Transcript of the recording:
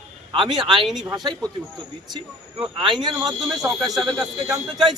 আমি আইনি ভাষায় প্রতি উত্তর দিচ্ছি এবং আইনের মাধ্যমে সরকার সাহেবের কাছ থেকে জানতে চাইছি।